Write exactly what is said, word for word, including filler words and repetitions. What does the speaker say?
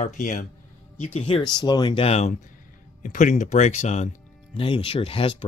R P M. You can hear it slowing down and putting the brakes on. I'm not even sure it has brakes.